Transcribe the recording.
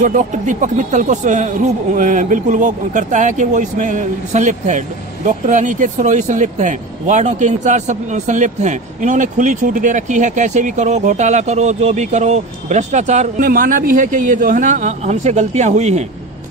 जो डॉक्टर दीपक मित्तल को रूप बिल्कुल वो करता है कि वो इसमें संलिप्त है, डॉक्टर अनिकेत सरोही संलिप्त हैं, वार्डों के इंचार्ज सब संलिप्त हैं। इन्होंने खुली छूट दे रखी है, कैसे भी करो, घोटाला करो, जो भी करो, भ्रष्टाचार। उन्हें माना भी है कि ये जो है ना हमसे गलतियां हुई हैं।